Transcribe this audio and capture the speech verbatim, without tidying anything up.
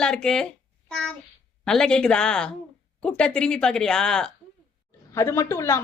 இருக்கு? நல்லா கேக்குதா? கூப்பிட்டா திரும்பி பாக்குறியா? அது மட்டும் இல்லாம.